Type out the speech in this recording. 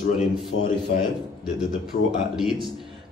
Running 45, the pro athletes.